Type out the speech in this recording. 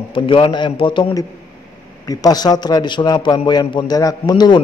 Penjualan ayam potong di pasar tradisional Flamboyan Pontianak menurun.